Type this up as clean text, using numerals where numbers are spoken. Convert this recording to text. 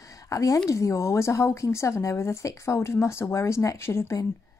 At the end of the oar was a hulking southerner with a thick fold of muscle where his neck should have been.